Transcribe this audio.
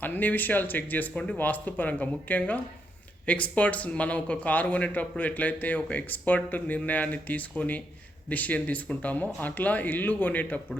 అన్ని విషయాలు చెక్ చేసుకోండి వాస్తుపరంగా. ముఖ్యంగా ఎక్స్పర్ట్స్, మనం ఒక కారు కొనేటప్పుడు ఎట్లయితే ఒక ఎక్స్పర్ట్ నిర్ణయాన్ని తీసుకొని డిసిషన్ తీసుకుంటామో, అట్లా ఇల్లు కొనేటప్పుడు.